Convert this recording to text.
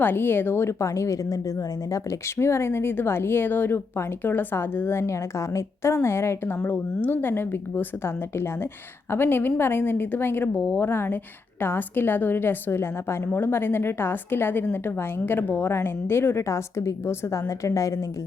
വലിയ ഏതോ ഒരു പണി വരുന്നുണ്ട് എന്ന് പറയുന്നുണ്ട്. അപ്പോൾ ലക്ഷ്മി പറയുന്നുണ്ട് ഇത് വലിയ ഏതോ ഒരു പണിക്കുള്ള സാധ്യത തന്നെയാണ്, കാരണം ഇത്ര നേരമായിട്ട് നമ്മൾ ഒന്നും തന്നെ ബിഗ് ബോസ് തന്നിട്ടില്ല എന്ന്. അപ്പോൾ നെവിൻ പറയുന്നുണ്ട് ഇത് ഭയങ്കര ബോറാണ്, ടാസ്ക് ഇല്ലാതെ ഒരു രസമില്ലാന്ന്. അപ്പോൾ അനുമോളും പറയുന്നുണ്ട് ടാസ്ക് ഇല്ലാതിരുന്നിട്ട് ഭയങ്കര ബോറാണ്, എന്തേലും ഒരു task big boss തന്നിട്ടുണ്ടായിരുന്നെങ്കിൽ.